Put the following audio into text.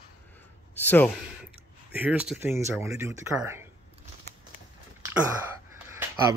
So here's the things I want to do with the car.